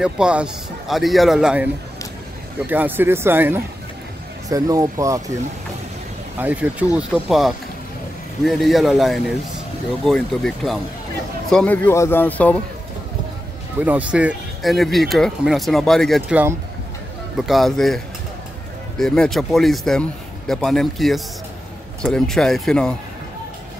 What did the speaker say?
You pass at the yellow line, you can see the sign say no parking, and if you choose to park where the yellow line is, you're going to be clamped. So my viewers and sub, we don't see any vehicle, we don't see nobody get clamped because the Metro Police them, they're on them case, so them try if you know.